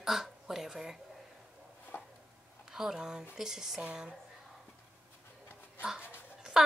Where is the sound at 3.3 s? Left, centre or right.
Centre.